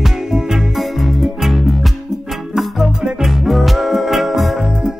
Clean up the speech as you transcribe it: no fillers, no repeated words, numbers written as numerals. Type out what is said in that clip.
Complex world.